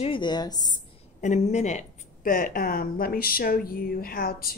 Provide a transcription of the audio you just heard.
Do this in a minute, but let me show you how to.